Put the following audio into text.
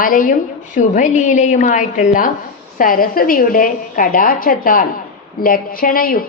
ബാലയും ശുഭലീലയുമായിട്ടുള്ള സരസ്വതിയുടെ കടാക്ഷത്താൽ ലക്ഷണയുക്ത.